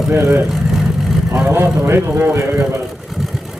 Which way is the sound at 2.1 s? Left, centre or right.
Right.